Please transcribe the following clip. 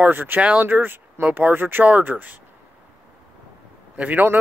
Mopars are Challengers, Mopars are Chargers. If you don't know